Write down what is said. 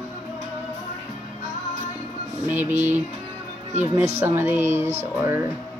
Maybe you've missed some of these, or